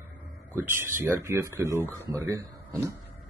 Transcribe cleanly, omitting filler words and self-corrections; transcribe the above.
कुछ सीआरपीएफ के लोग मर गए, है ना?